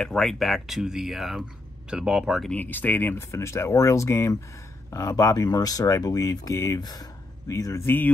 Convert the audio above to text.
Right back to the ballpark at Yankee Stadium to finish that Orioles game. Bobby Murcer, I believe, gave either the